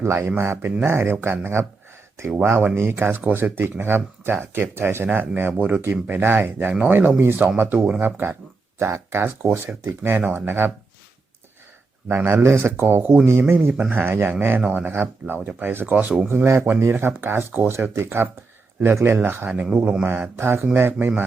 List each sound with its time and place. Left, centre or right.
0.0 s speech: right
2.5 s speech: right
2.7 s speech: right
12.0 s speech: right